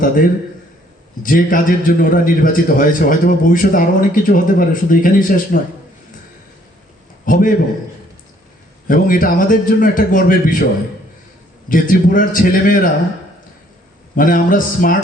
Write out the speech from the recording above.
তাদের যে কাজের জন্য ওরা নির্বাচিত হয়েছে, হয়তো বা ভবিষ্যতে আরও অনেক কিছু হতে পারে, শুধু এখানেই শেষ নয়, হবে। এবং এটা আমাদের জন্য একটা গর্বের বিষয় যে ত্রিপুরার ছেলেমেয়েরা, মানে আমরা স্মার্ট।